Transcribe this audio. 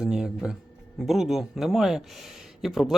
Якби бруду немає. І проблем.